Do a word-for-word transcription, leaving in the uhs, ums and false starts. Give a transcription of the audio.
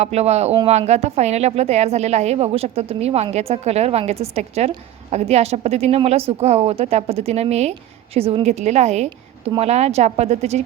आपलं वा वांगं आता फायनली आपलं तयार झालेलं आहे. बघू शकता तुम्ही वांग्याचा कलर, वांग्याचं स्ट्रक्चर अगदी अशा पद्धतीनं मला सुकं हवं होतं, त्या पद्धतीनं मी शिजवून घेतलेलं आहे. तुम्हाला ज्या पद्धतीची.